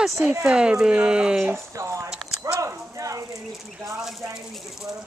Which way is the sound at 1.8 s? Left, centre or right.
Right.